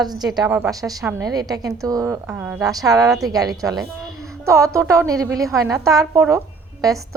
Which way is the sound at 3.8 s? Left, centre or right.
Centre.